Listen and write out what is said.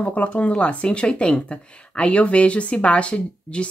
Vou colocando lá, 180. Aí eu vejo se baixa de